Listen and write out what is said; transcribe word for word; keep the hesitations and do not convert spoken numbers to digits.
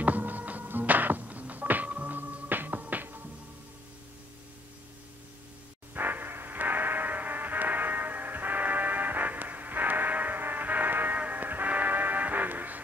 This.